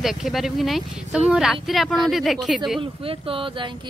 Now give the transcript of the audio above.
ଦେଖେଇ ପାରିବି କି ନାହିଁ, ତ ମୁଁ ରାତିରେ ଆପଣଙ୍କୁ ଟିକେ ଦେଖେଇଦିଏ। ହୁଏ ତ ଯାଇକି।